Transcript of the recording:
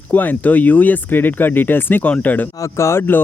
Coin తో US credit card details ని కొంటాడు. ఆ కార్డ్ లో